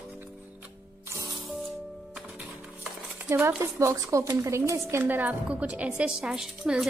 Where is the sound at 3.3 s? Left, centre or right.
Right.